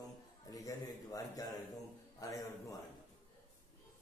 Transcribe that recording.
Rigger வாடிக்கையாளருக்கும் அனைவருக்கும் வணக்கம்.